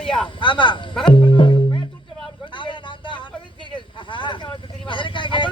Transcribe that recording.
ஐயா. ஆமா. மகன் பிறந்தநாளுக்கு பெயர் சூட்ட விழாவுக்கு வந்தீர்கள். ஆமா, நான் தான். இப்ப வந்தீர்கள். ஆஹா. எதற்காக தெரியுமா? எதற்காக?